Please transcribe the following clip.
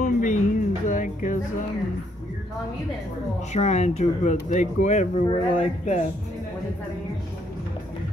Beans, I guess I'm How long have you been in school? Trying to, but they go everywhere like that. More than 7 years?